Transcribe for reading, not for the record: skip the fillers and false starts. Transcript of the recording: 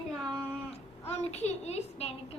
12 3 benimki.